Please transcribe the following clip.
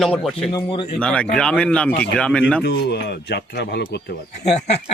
নম্বর পড়ছে। না না, গ্রামের নাম কি? গ্রামের নাম? কিন্তু যাত্রা ভালো করতে পারতেন।